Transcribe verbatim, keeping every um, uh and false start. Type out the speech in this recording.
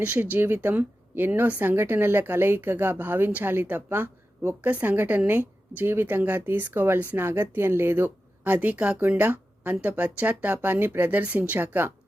మనిషి జీవితం ఎన్నో సంఘటనల కలయికగా భావించాలి తప్ప ఒక్క సంఘటననే జీవితంగా తీసుకోవాల్సిన అగత్యం లేదు. అది కాకుండా అంత పశ్చాత్తాపాన్ని ప్రదర్శించాక.